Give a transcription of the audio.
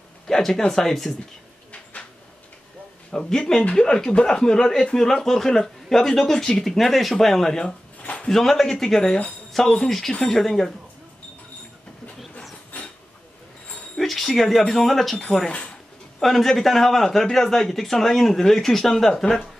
Gerçekten sahipsizlik. Ya gitmeyin diyorlar ki bırakmıyorlar, etmiyorlar, korkuyorlar. Ya biz 9 kişi gittik. Nerede şu bayanlar ya? Biz onlarla gittik oraya ya. Sağ olsun 3 kişi Tuncel'den geldi. 3 kişi geldi ya, biz onlarla çıktık oraya. Önümüze bir tane havan attılar. Biraz daha gittik. Sonradan yine dediler. 2-3 tane daha attılar.